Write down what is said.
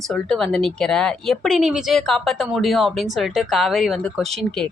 சொல்லிட்டு வந்து நிற்கிற, எப்படி நீ விஜயை காப்பாற்ற முடியும் அப்படின்னு சொல்லிட்டு காவேரி வந்து கொஷின்.